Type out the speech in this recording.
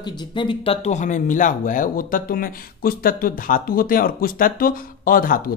कि जितने भी तत्व हमें मिला हुआ है वो तत्व में कुछ तत्व धातु होते हैं और कुछ तत्व अधातु।